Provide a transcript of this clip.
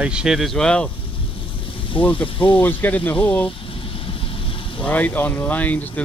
Nice hit as well. Hold the pose, get in the hole. Wow. Right on line, just a